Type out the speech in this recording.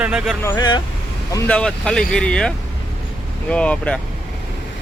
નગરનો છે, અમદાવાદ ખાલી કરી છે. જો આપણે.